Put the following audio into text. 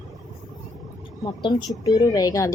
మొత్తం చుట్టూరు వేగాలి.